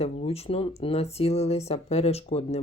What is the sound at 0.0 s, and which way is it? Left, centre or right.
Speech, left.